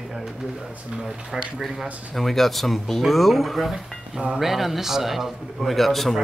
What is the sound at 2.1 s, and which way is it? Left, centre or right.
Speech, centre.